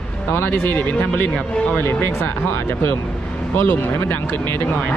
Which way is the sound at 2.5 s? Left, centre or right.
Left.